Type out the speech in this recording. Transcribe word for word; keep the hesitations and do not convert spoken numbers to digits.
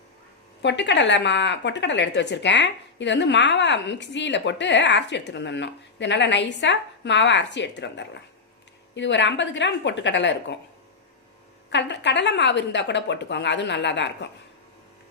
பொட்டுக்கடலை மா பொட்டுக்கடலை எடுத்து வச்சுருக்கேன். இது வந்து மாவா மிக்சியில் போட்டு அரைச்சி எடுத்துகிட்டு வந்துடணும். இதை நல்லா நைஸாக மாவை அரைச்சி எடுத்துகிட்டு வந்துடலாம். இது ஒரு ஐம்பது கிராம் பொட்டுக்கடலை இருக்கும். கட கடலை மாவு இருந்தால் கூட போட்டுக்கோங்க, அதுவும் நல்லா தான் இருக்கும்.